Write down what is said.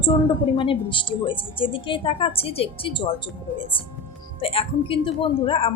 প্রচণ্ড পরিমাণে বৃষ্টি হয়েছে, যেদিকেই তাকাচ্ছি দেখছি জল জমে রয়েছে। তো এখন কিন্তু বন্ধুরা।